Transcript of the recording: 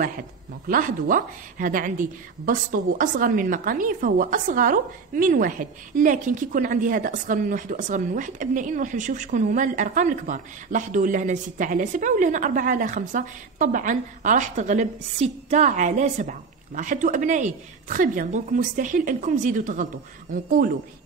واحد. Donc لاحظوا هذا عندي بسطه أصغر من مقامه فهو أصغر من واحد، لكن كي يكون عندي هذا أصغر من واحد وأصغر من واحد أبنائي نروح نشوف شكون هما الأرقام الكبار. لاحظوا لهنا 6 على 7 ولا هنا 4 على 5، طبعا راح تغلب 6 على 7. لاحظتوا أبنائي؟ Très bien. Donc مستحيل أنكم تزيدوا تغلطوا. نقولوا.